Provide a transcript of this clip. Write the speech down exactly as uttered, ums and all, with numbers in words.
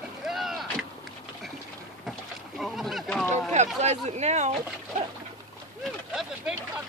Yeah. Oh my Don't god. capsize it now. That's a big fucking.